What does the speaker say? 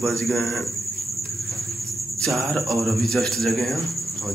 बज गए हैं 4 और अभी जस्ट जगह हैं। और।